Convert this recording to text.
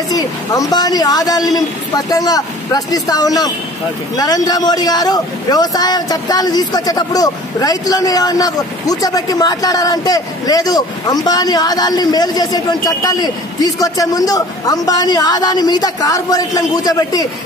అంబానీ ఆదాన్ని మేము స్పష్టంగా ప్రశ్నిస్తా ఉన్నాం. నరేంద్ర మోడీ గారు వ్యవసాయ చట్టాలు తీసుకొచ్చేటప్పుడు రైతులను ఏమన్నా కూర్చోబెట్టి మాట్లాడారంటే లేదు, అంబానీ ఆదాన్ని మేలు చేసేటువంటి చట్టాన్ని తీసుకొచ్చే ముందు అంబానీ ఆదాని మిగతా కార్పొరేట్లను కూర్చోబెట్టి.